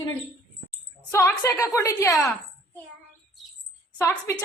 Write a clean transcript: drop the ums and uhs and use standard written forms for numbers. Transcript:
ನಡಿ. ಸಾಕ್ಸ್ ಯಾಕೆ ಹಾಕೊಂಡಿದ್ಯಾ? ಸಾಕ್ಸ್ ಬಿಚ್ಚ.